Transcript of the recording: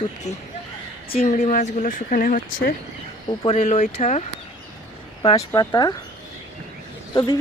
শুটকি চিংড়ি মাছগুলো শুকানো হচ্ছে, উপরে লইঠা, বাঁশপাতা, তো।